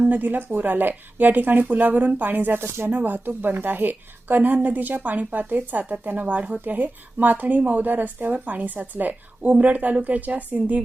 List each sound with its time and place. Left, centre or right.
0.1 s a woman's voice: right
2.6 s speech: right
2.9 s a woman's voice: right